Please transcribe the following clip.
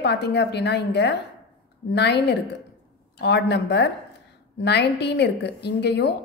பார்த்தீங்க அப்படின்னா இங்கே 9 இருக்குது, ஆட் நம்பர். 19 இருக்குது, இங்கேயும்.